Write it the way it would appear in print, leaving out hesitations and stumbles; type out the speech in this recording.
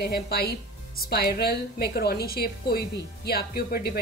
हैं pipe, spiral, macaroni shape, कोई भी, ये आपके ऊपर डिपेंड।